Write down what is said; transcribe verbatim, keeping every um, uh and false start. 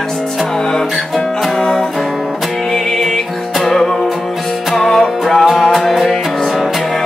Time uh, we closed our eyes.